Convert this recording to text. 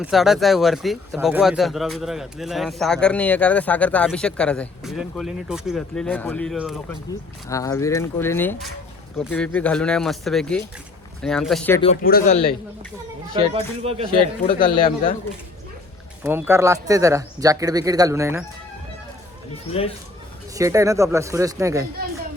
चढाच आहे वरती, तर बघू आता. सदरा बिदरा घातलेला आहे. सागरने हे करायचं, सागरचा अभिषेक करायचा आहे. वीरेन कोहलीने टोपी घातलेली आहे कोहली लोकांची. हा, वीरेन कोहलीने टोपी बिपी घालून आहे मस्तपैकी. आणि आमचा शेट पुढे चाललंय. शेट शेट पुढे चाललंय आमचा. ओमकार लाजते जरा, जॅकेट बिकेट घालून आहे ना. आणि सुरेश. शेट आहे ना तो आपला, सुरेश नाही काय.